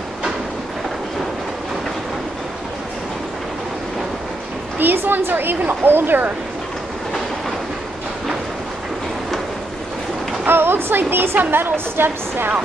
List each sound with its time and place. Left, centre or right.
4.7 s speech: right
10.4 s a woman's voice: right